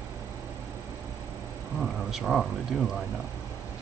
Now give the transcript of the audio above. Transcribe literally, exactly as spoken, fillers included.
Oh, I was wrong. They do line up.